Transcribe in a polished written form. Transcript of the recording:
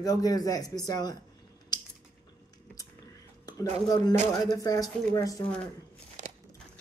Go get a Zaxby's salad. Don't go to no other fast food restaurant.